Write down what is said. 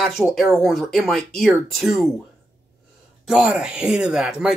Actual air horns were in my ear too. God, I hated that. My